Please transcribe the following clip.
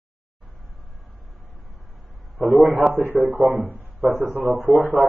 Hallo und herzlich willkommen. Was ist unser Vorschlag?